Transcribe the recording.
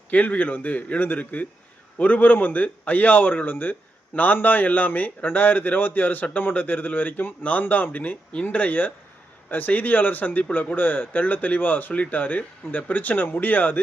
கேள்விகள் வந்து எழுந்திருக்கு. ஒருபுறம் வந்து ஐயா அவர்கள் வந்து நான் தான் எல்லாமே, 2026 சட்டமன்ற தேர்தல் வரைக்கும் நான் தான் அப்படின்னு இன்றைய செய்தியாளர் சந்திப்பில் கூட தெள்ள தெளிவாக சொல்லிட்டாரு. இந்த பிரச்சனை முடியாது.